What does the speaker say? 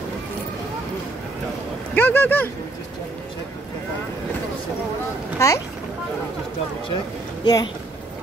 Go, go, go. Hi? Just double check. Yeah.